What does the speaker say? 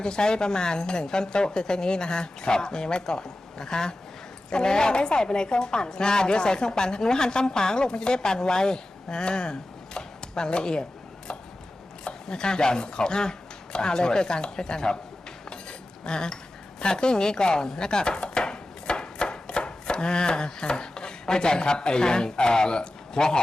จะใช้ประมาณ1ช้อนโต๊ะคือแค่นี้นะคะ ครับ นี่ไว้ก่อนนะคะเสร็จแล้ว อันนี้เราไม่ใส่ไปในเครื่องปั่นใช่ไหมคะ เดี๋ยวใส่เครื่องปั่นหนูหั่นตามขวางลูกมันจะได้ปั่นไวปั่นละเอียดนะคะ อาจารย์ขอ อ่ะเอาเลยช่วยกันช่วยกัน ครับ ผ่าครึ่งอย่างนี้ก่อนแล้วก็ค่ะ อาจารย์ครับไอ้อย่างหัวหอม